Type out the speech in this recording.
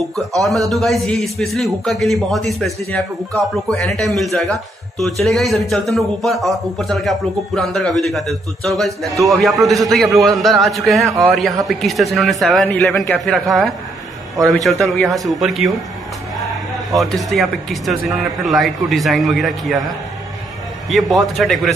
और मैं बता दूं गाइस, ये स्पेशली हुक्का के लिए बहुत ही स्पेशलिस्ट है, यहाँ पे हुक्का आप लोग को एनी टाइम मिल जाएगा। तो चले गाइस अभी चलते हैं हम लोग ऊपर, और ऊपर चल के आप लोग को पूरा अंदर का व्यू दिखाते हैं। तो चलो गाइस, तो अभी आप लोग देख सकते हैं कि आप लोग अंदर आ चुके हैं और यहाँ पे किस तरह से इन्होंने 7-Eleven cafe रखा है। और अभी चलते हैं लोग यहाँ से ऊपर की ओर, और देख सकते हैं यहाँ पे किस तरह से इन्होंने अपने लाइट को डिजाइन वगैरह किया है। ये बहुत अच्छा डेकोरेशन।